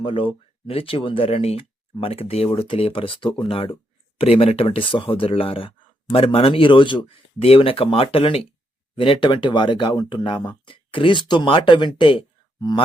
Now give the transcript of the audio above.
నిలిచి ఉందరని మనకి దేవుడు తెలియపరుస్తూ ఉన్నాడు. ప్రియమైనటువంటి సహోదరులారా, మరి మనం ఈరోజు దేవుని యొక్క మాటలని వినేటువంటి వారుగా ఉంటున్నామా? క్రీస్తు మాట వింటే.